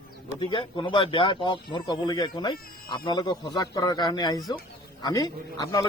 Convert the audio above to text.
গতিকে কোনোবাই বেয়া পাওক, মোৰ ক'বলগীয়া একো নাই। আপোনালোকক সজাগ কৰাৰ কাৰণে আহিছো আমি। আপোনালোক।